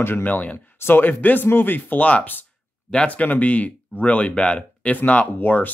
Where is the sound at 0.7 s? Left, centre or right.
Left.